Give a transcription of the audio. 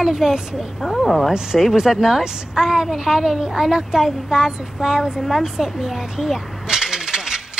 Anniversary. Oh, I see. Was that nice? I haven't had any. I knocked over a vase of flowers and Mum sent me out here.